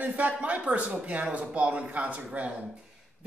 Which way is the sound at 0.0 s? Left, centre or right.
Right.